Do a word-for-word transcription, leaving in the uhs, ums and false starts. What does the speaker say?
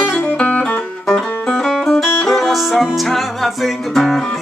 Well, sometimes I think about.